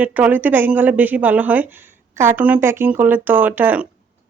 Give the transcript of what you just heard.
ট্রলিতে packing করলে বেশি ভালো হয়, কার্টুনে প্যাকিং করলে তো ওটা।